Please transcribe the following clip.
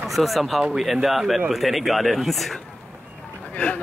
So somehow we ended up at Botanic Gardens.